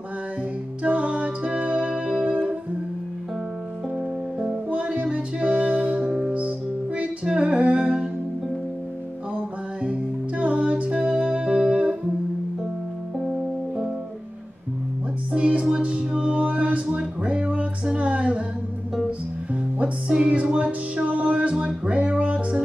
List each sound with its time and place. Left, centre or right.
0.8 s music: right
4.6 s music: right
7.2 s humming: right
9.8 s music: right
15.3 s music: right
19.8 s music: centre